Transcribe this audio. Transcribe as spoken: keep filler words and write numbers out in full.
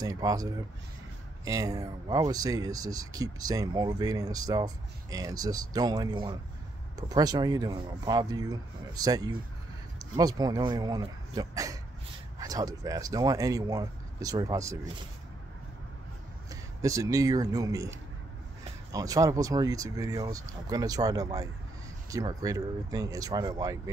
Staying positive. And what I would say is just keep staying motivated and stuff, and just don't let anyone put pressure on you, don't let anyone bother you, or upset you. Most important, don't even want to. Don't, I talk too fast. Don't let anyone destroy positivity. This is new year, new me. I'm gonna try to post more YouTube videos. I'm gonna try to like get more creative everything and try to like.